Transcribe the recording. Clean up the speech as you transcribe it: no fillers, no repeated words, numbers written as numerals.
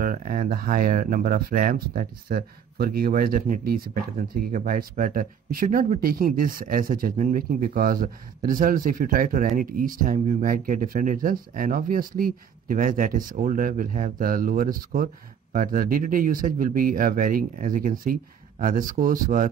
And the higher number of RAMs, that is 4 gigabytes definitely is better than 3 gigabytes, but you should not be taking this as a judgment making, because the results, if you try to run it each time, you might get different results, and obviously the device that is older will have the lower score, but the day-to-day usage will be varying. As you can see, the scores were